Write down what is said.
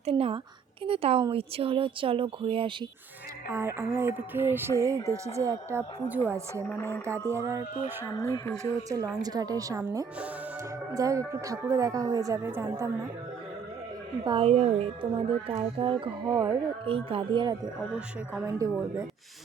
না, কিন্তু তাও ইচ্ছে হলো চলো ঘুরে আসি। আর আমরা এদিকে এসে দেখি যে একটা পুজো আছে, মানে গাদিয়াড়ার পুরো সামনেই পুজো হচ্ছে, লঞ্চ ঘাটের সামনে। যাই হোক, একটু ঠাকুরও দেখা হয়ে যাবে, জানতাম না। By the way, তোমাদের কার কার ঘর এই গাদিয়াড়াতে অবশ্যই কমেন্টে বলবে।